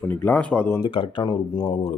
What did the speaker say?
பண்ணிக்கலாம். ஸோ அது வந்து கரெக்டான ஒரு மூவாகவும் இருக்கும்.